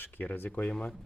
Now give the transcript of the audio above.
Шкіра, з якої ми.